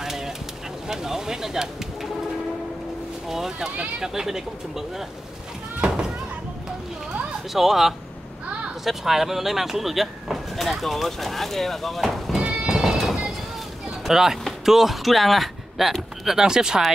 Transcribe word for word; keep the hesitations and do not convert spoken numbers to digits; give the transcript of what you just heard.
Này ăn hết nổi không biết nữa trời. Ôi, cặp cặp, cặp bên bên đây có một chùm bự nữa nè. Cái số hả? Tôi xếp xoài là mới lấy mang xuống được chứ. Đây nè, trời ơi, xoài đã ghê bà con ơi. Rồi, rồi, chú chú đang đang, đang xếp xoài.